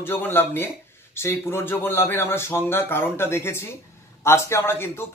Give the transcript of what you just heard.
পুনর্যৌবন লাভ নিয়ে। সেই পুনর্যৌবন লাভের আমরা সংজ্ঞা, কারণটা দেখেছি। আজকে আমরা কিন্তু